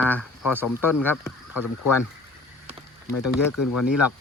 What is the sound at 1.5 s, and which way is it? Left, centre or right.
Speech, left.